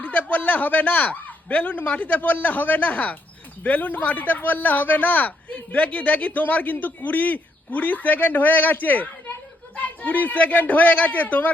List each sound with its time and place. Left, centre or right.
0.0 s a man's voice: left